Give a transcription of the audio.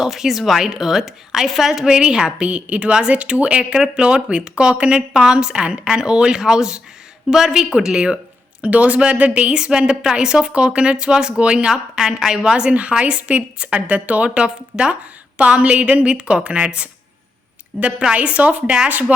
Of his wide earth, I felt very happy. It was a 2-acre plot with coconut palms and an old house where we could live. Those were the days when the price of coconuts was going up, and I was in high spirits at the thought of the palm laden with coconuts. The price of dash.